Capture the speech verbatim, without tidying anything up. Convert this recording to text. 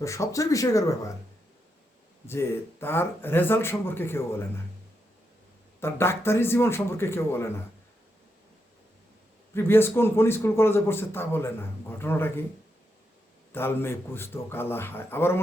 তো সবচেয়ে বিস্ময়কর ব্যাপার যে তার রেজাল্ট সম্পর্কে কেউ বলে না, তার ডাক্তারি জীবন সম্পর্কে কেউ বলে না, প্রিভিয়াস কোন কোন স্কুল কলেজে পড়ছে তা বলে না। ঘটনাটা কি? दाल में कुछ तो काला है। আবার।